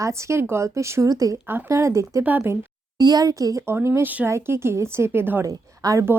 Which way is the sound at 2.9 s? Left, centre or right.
Right.